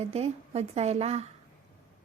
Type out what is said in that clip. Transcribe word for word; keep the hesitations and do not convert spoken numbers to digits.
ते पचायला.